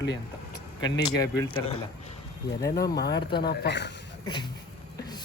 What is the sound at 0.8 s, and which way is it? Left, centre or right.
Speech, centre.